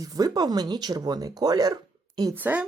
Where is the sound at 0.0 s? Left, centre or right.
Right.